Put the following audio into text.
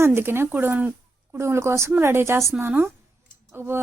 అందుకనే కుడుముల కోసం రెడీ చేస్తున్నాను.